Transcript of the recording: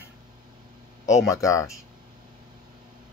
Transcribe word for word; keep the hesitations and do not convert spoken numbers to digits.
Oh my gosh.